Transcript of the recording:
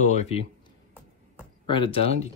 Or if you write it down, you can